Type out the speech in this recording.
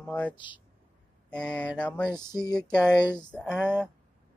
Much. And I'm going to see you guys.